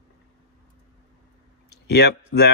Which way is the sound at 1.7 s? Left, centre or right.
Left.